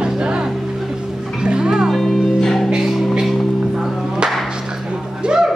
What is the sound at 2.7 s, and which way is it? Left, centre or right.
Music, right.